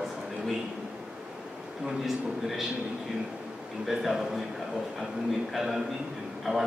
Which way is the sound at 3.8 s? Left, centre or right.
Centre.